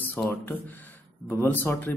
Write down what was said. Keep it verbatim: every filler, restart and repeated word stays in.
Sort. Bubble ସର୍ଟରେ।